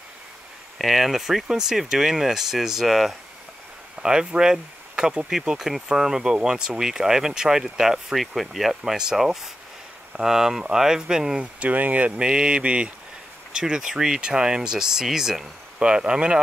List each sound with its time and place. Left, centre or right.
0.7 s speech: centre
3.9 s speech: centre
11.6 s mantra: right
12.2 s mantra: centre
13.5 s speech: centre
15.8 s mantra: centre